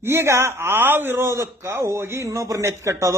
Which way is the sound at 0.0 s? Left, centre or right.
Right.